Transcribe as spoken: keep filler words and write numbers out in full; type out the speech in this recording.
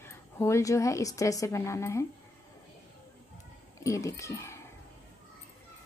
Whole जो है इस तरह से बनाना है, ये देखिए।